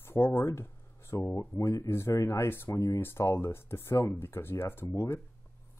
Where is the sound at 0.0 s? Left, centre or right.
Left.